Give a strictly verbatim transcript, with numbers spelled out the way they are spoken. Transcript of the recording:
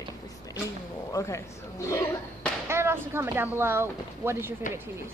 Okay. So. And also comment down below, what is your favorite T V